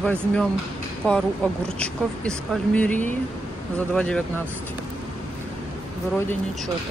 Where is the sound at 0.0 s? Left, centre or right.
Centre.